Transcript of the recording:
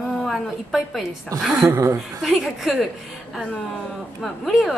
もういっぱいいっぱいでした。とにかくまあ、無理は。